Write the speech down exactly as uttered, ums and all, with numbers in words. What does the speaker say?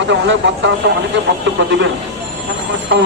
অনেক বক্তা আছে, অনেকে বক্তব্য দিবেন। এখানে।